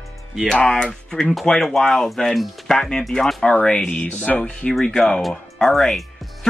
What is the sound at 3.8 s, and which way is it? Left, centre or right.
Speech, left.